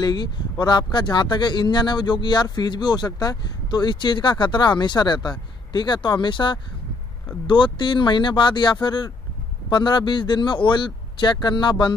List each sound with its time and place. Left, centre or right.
0.0 s a man's voice: left